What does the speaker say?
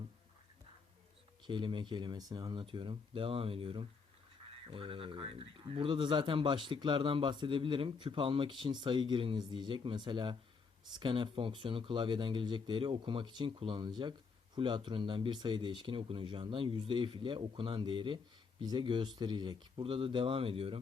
Kelime kelimesini anlatıyorum. Devam ediyorum. Burada da zaten başlıklardan bahsedebilirim. Küp almak için sayı giriniz diyecek. Mesela scanf fonksiyonu klavyeden gelecek değeri okumak için kullanılacak. Float türünden bir sayı değişkeni okunacağından %f ile okunan değeri bize gösterecek. Burada da devam ediyorum.